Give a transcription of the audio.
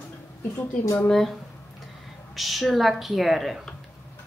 I tutaj mamy trzy lakiery.